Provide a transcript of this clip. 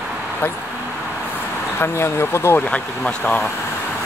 はい、タミヤの横通り入ってきました。